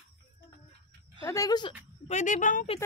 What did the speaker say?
Tatay, gusto, pwede bang pita?